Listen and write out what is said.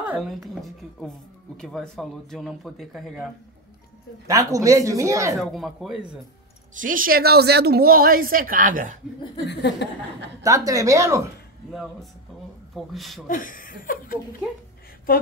Eu não entendi o que voz falou de eu não poder carregar. Tá com medo de mim, fazer alguma coisa? Se chegar o Zé do Morro, aí você caga. Tá tremendo? Não, eu só tô um pouco choro. Um pouco o quê?